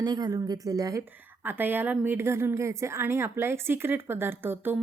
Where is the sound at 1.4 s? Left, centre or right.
Right.